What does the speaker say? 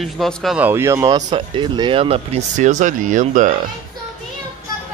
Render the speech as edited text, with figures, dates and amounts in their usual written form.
Do nosso canal. E a nossa Helena, princesa linda.